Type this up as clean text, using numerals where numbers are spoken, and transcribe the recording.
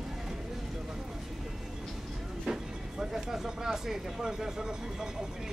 Perché sta sopra la sedia, poi non sono più, ho finito.